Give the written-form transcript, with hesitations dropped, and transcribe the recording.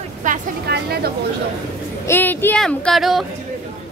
पैसा निकालना है तो बोल दो। ATM करो।